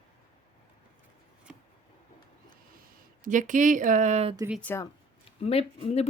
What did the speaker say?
Який, дивіться, ми не